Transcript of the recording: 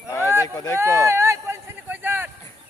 দেখো দেখো।